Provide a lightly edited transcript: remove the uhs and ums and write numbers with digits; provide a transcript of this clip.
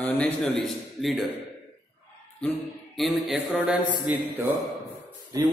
Nationalist leader. In accordance with the